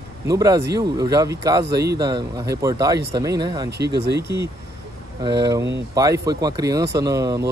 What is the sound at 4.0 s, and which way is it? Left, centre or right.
Speech, right.